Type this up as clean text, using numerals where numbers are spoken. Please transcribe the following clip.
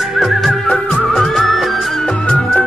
(no speech)